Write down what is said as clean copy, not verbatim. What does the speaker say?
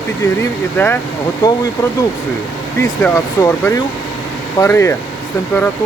Підігрів іде готовою продукцією. Після адсорберів пари з температурою.